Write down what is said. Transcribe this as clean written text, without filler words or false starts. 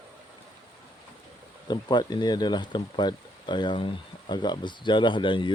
Tempat ini adalah tempat yang agak bersejarah dan